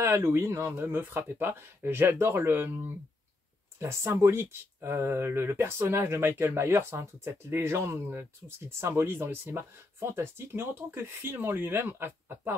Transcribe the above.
Halloween, hein, ne me frappez pas. J'adore la symbolique, le personnage de Michael Myers, hein, toute cette légende, tout ce qu'il symbolise dans le cinéma fantastique, mais en tant que film en lui-même, à part